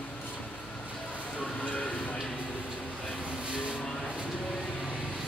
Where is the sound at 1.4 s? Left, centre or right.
Left.